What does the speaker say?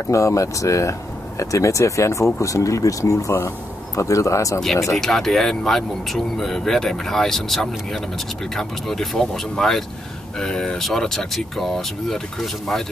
Noget om, at det er med til at fjerne fokus en lille bitte smule fra det, det drejer sig om. Ja, men det er klart, det er en meget monoton hverdag, man har i sådan en samling her, når man skal spille kamp og sådan noget. Det foregår sådan meget. Så er der taktik og så videre. Det kører sådan meget.